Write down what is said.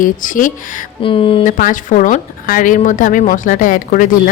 দিয়েছি 5 ফোড়ন, আর এর মধ্যে আমি মশলাটা অ্যাড করে দিলাম।